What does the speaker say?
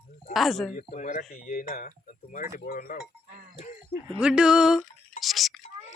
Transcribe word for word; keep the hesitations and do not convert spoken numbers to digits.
असं. एक तर मराठी येईना आणि तू मराठी बोलायला लाव. गुड्डू.